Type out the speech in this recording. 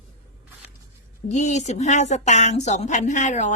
25 สตางค์